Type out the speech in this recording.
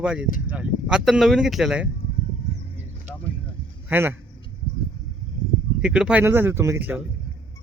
बाजी आता नवीन घेतलेला आहे. है ना? इकडे फायनल झाले तुम्ही घेतल्यावर.